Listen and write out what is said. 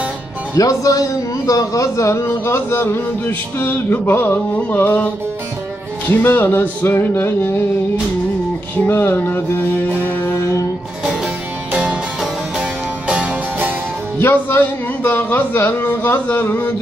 Yaz ayında gazel gazel düştü bağıma. Kime ne söyleyeyim, kime ne diyeyim? Yaz ayında gazel gazel.